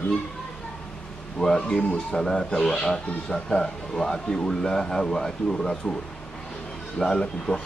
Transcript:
Wa aqimu salata wa atu zakata wa ati'u llaha wa ati'u rasul la'allakum.